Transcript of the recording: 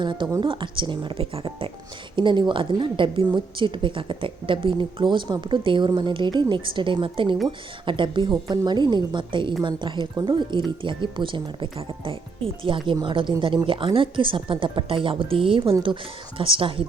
ತೊಗೊಂಡು ಅರ್ಚನೆ ಮಾಡಬೇಕಾಗತ್ತೆ. ಇನ್ನು ನೀವು ಅದನ್ನು ಡಬ್ಬಿ ಮುಚ್ಚಿಡಬೇಕಾಗತ್ತೆ. ಡಬ್ಬಿ ನೀವು ಕ್ಲೋಸ್ ಮಾಡಿಬಿಟ್ಟು ದೇವ್ರ ಮನೇಲಿ ಇಡಿ. ನೆಕ್ಸ್ಟ್ ಡೇ ಮತ್ತೆ ನೀವು ಆ ಡಬ್ಬಿ ಓಪನ್ ಮಾಡಿ ನೀವು ಮತ್ತೆ ಈ ಮಂತ್ರ ಹೇಳ್ಕೊಂಡು ಈ ರೀತಿಯಾಗಿ ಪೂಜೆ ಮಾಡಬೇಕಾಗತ್ತೆ. ಈ ರೀತಿಯಾಗಿ ಮಾಡೋದ್ರಿಂದ ನಿಮಗೆ ಹಣಕ್ಕೆ ಸಂಬಂಧಪಟ್ಟ ಯಾವುದೇ ಒಂದು ಕಷ್ಟ.